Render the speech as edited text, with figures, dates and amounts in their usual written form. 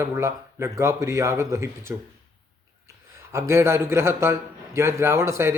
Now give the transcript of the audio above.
ലങ്കാപുരിയാകെ ദഹിപ്പിച്ചു. അങ്ങയുടെ അനുഗ്രഹത്താൽ ഞാൻ രാവണസേന.